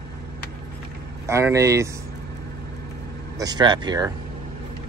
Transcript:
Underneath the strap here.